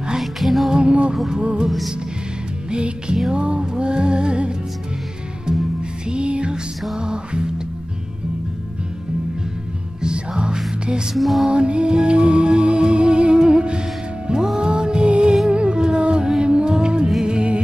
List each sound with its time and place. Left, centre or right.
0.2 s music: centre
0.7 s music: right
2.7 s music: right
6.0 s music: right
10.0 s music: right
11.1 s music: centre
11.4 s music: right